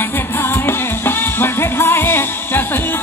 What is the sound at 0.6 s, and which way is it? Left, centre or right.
Music, left.